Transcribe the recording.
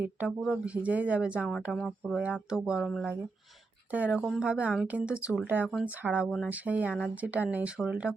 পিঠটা পুরো ভিজেই যাবে, জামা টামা পুরো, এত গরম লাগে। তো এরকমভাবে আমি কিন্তু চুলটা এখন ছাড়াবো না, সেই এনার্জিটা নেই, শরীরটা।